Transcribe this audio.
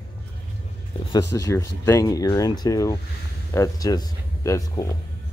If this is your thing that you're into, that's cool.